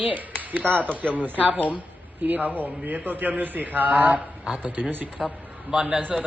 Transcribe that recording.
กีตาร์โตเกียวมิวสิก ครับผมพีท ครับผมวีโตเกียวมิวสิกครับ อาร์ตโตเกียวมิวสิกครับ บอลแดนเซอร์